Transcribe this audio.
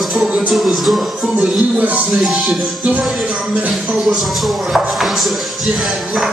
Talking to this girl from the U.S. nation. The way that I met her was I saw her at a concert. She had love.